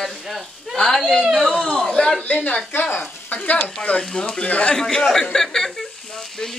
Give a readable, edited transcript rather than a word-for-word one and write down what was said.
Ale, no. Lena, acá. Acá está el cumpleaños.